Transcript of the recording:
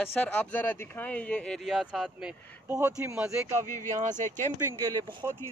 Sir आप ज़रा दिखाएं ये एरिया साथ में, बहुत ही मज़े का व्यू यहाँ से कैंपिंग के लिए बहुत ही।